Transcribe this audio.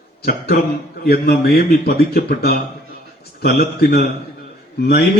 ചക്രം എന്ന നേമി പതിക്കപ്പെട്ട സ്ഥലത്തിന് നൈമി.